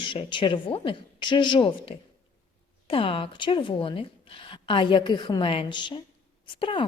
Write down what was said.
Червоних чи жовтих? Так, червоних. А яких менше? Справді.